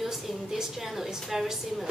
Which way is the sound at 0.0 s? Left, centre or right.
Centre.